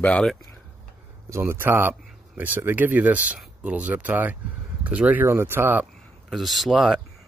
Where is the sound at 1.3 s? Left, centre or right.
Right.